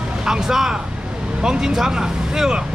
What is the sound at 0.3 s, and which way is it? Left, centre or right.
Speech, centre.